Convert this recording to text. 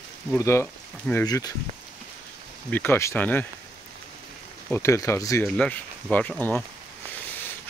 Burada mevcut birkaç tane otel tarzı yerler var ama